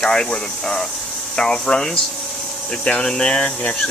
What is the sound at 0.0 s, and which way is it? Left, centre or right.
Speech, centre.